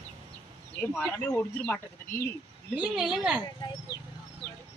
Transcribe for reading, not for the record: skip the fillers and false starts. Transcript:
ஏய், மரமே ஒடிஞ்சிட மாட்டேங்குதுடி. இழுங்க இழுங்க.